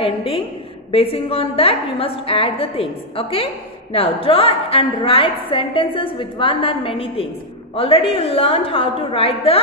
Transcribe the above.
Ending. Basing on that, you must add the things. Okay. Now draw and write sentences with one and many things. Already you learned how to write the